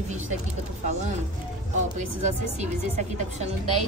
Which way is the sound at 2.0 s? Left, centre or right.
Centre.